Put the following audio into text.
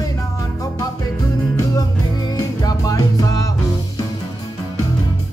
ไม่นานเขาพาไปขึ้นเครื่องบินจะไปซาอุ